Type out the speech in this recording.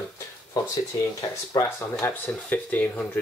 From City Ink Express on the Epson 1500.